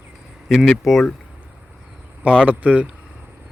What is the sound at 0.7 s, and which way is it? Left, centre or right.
Speech, centre.